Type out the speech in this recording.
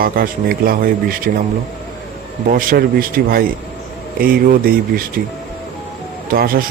আকাশ মেঘলা হয়ে বৃষ্টি নামলো। বর্ষার বৃষ্টি ভাই, এই রোদ এই বৃষ্টি। তো আসার।